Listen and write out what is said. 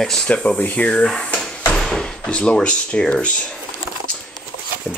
Next step over here, these lower stairs. You can